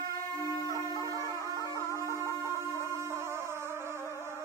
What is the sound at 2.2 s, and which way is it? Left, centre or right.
Music, right.